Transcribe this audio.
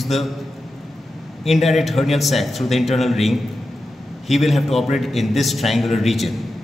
The indirect hernial sac through the internal ring, he will have to operate in this triangular region.